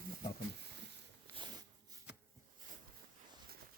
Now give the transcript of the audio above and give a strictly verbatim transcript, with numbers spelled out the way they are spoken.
Welcome.